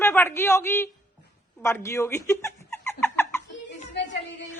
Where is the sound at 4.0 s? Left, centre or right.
Left.